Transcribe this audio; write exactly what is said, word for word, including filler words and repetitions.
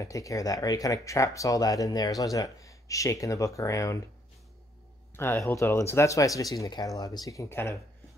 Take care of that, right? It kind of traps all that in there as long as you're not shaking the book around. Uh, it holds it all in. So that's why I suggest using the catalog, is you can kind of